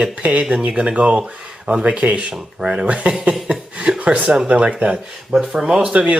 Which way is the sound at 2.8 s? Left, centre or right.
Right.